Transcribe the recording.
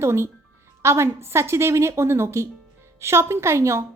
തോന്നി. അവൻ സച്ചിദേവിനെ ഒന്ന് നോക്കി. ഷോപ്പിംഗ് കഴിഞ്ഞോ?